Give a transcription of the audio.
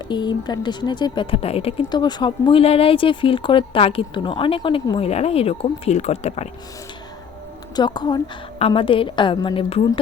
এই ইমপ্লান্টেশনের যে ব্যথাটা, এটা কিন্তু আবার সব মহিলারাই যে ফিল করে তা কিন্তু নয়, অনেক অনেক মহিলারা এরকম ফিল করতে পারে। যখন আমাদের মানে ভ্রূণটা।